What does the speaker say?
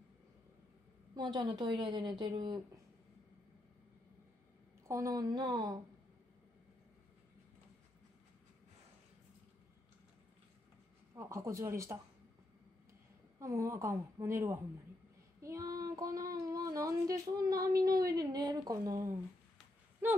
まーちゃんのトイレで寝てる。かなんな。あ、箱座りした。あ、もうあかんわ。もう寝るわ、ほんまに。いやー、かなんはなんでそんな網の上で寝るかな。なあ。